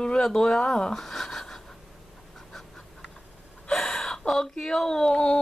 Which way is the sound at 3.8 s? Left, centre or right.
Centre.